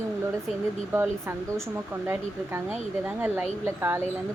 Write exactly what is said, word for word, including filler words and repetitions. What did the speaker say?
உங்களோட சேர்ந்து தீபாவளி சந்தோஷமாக கொண்டாடிட்டு இருக்காங்க. இதை தாங்க லைவ்ல காலையிலேருந்து.